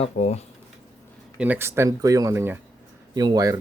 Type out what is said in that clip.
Ako, in-extend ko yung ano niya, yung wire.